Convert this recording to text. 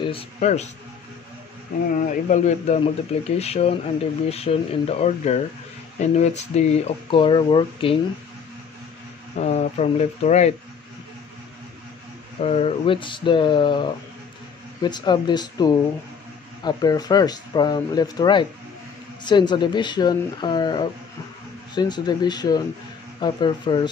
Is first. Evaluate the multiplication and division in the order in which they occur, working from left to right, or which of these two appear first from left to right. Since the division appear first.